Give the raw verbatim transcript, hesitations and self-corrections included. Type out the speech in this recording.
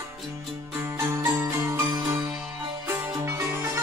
(no speech)